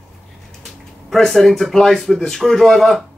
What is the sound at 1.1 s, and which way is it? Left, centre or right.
A man's voice, centre.